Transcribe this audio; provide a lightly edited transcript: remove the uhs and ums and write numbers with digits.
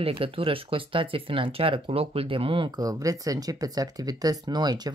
Legătură și cu o situație financiară, cu locul de muncă, vreți să începeți activități noi, ceva.